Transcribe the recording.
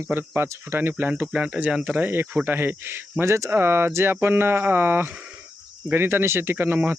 परत 5 फुटांनी plant to plant जे अंतर आहे 1 फूट आहे. म्हणजेच जे आपण गणिताने शेती करणं.